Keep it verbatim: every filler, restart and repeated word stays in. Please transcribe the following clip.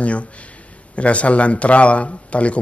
Mira, esa es la entrada, tal y como